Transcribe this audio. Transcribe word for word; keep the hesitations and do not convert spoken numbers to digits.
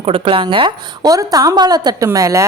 கொடுக்கலாங்க. ஒரு தாம்பாள தட்டு மேலே.